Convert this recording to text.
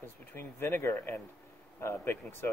Between vinegar and baking soda.